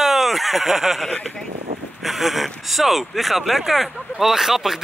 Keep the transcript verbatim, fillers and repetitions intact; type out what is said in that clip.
Zo, dit gaat lekker. Wat een grappig.